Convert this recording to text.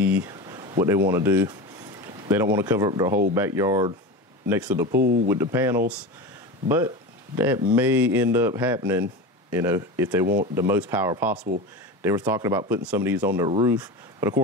What they want to do. They don't want to cover up their whole backyard next to the pool with the panels, but that may end up happening, you know, if they want the most power possible. They were talking about putting some of these on the roof, but of course,